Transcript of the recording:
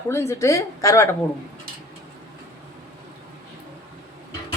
புழிஞ்சிட்டு கருவாட்டை போடுவோம்.